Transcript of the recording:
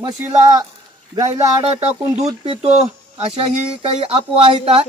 म्हशीला गायला आडा टाकून दूध पितो, अशाही काही अफवा आहेत.